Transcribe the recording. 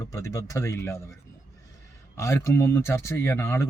പ്രതിബദ്ധതയില്ലാതെ വരുന്നു. ആർക്കും ഒന്നും ചർച്ച ചെയ്യാൻ ആളുകൾ.